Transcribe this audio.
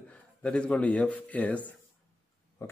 That is called FS.